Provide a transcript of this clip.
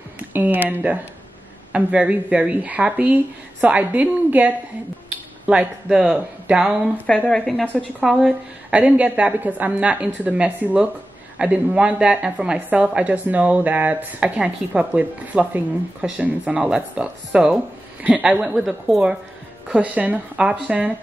And I'm very, very happy. So I didn't get like the down feather, I think that's what you call it. I didn't get that because I'm not into the messy look. I didn't want that. And for myself, I just know that I can't keep up with fluffing cushions and all that stuff. So I went with the core cushion option.